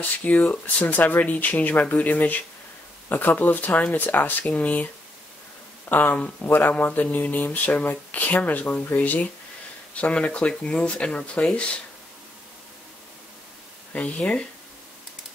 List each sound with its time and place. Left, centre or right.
0.2 s speech: left
4.5 s speech: left
5.9 s speech: left
13.9 s speech: left